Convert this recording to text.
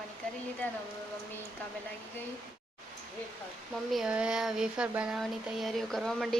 કરી લીધા ને હવે મમ્મી કામે લાગી ગઈ. મમ્મી હવે આ વેફર બનાવવાની તૈયારીઓ કરવા માંડી.